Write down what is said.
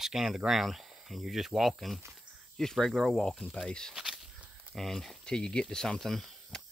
Scan the ground, and you're just walking, just regular old walking pace, and until you get to something.